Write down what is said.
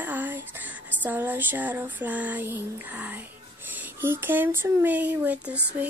Eyes, I saw a shadow flying high. He came to me with the sweet.